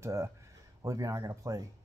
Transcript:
Olivia and I are going to play.